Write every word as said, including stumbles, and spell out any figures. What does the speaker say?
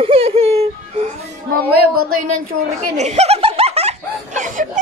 Mamaya, batoy ng shuriken eh.